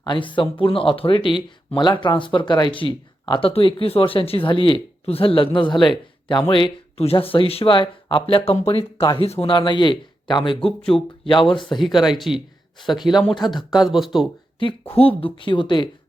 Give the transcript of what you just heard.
आणि संपूर्ण ऑथॉरिटी मला ट्रान्सफर करायची. आता तू 21 वर्षांची झाली आहे, तुझं लग्न झालंय, त्यामुळे तुझ्या सहीशिवाय आपल्या कंपनीत काहीच होणार नाहीये. त्यामुळे गुपचूप यावर सही करायची. सखीला मोठा धक्काच बसतो. ती खूप दुःखी होते.